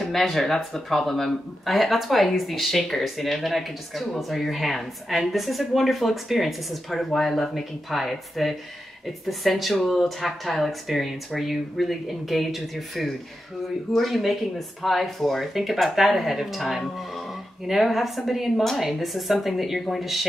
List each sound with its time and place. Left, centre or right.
0.1 s speech: centre